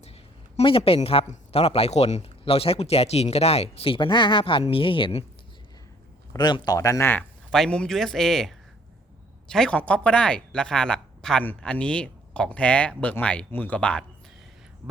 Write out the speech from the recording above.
ไม่จำเป็นครับสำหรับหลายคนเราใช้กุญแจจีนก็ได้ 4,500 5,000 มีให้เห็น เริ่มต่อด้านหน้า ไฟมุม USA ใช้ของก๊อปก็ได้ ราคาหลักพัน อันนี้ของแท้เบิกใหม่หมื่นกว่าบาท